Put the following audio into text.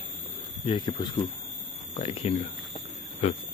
Ya iki bosku, kayak gini loh.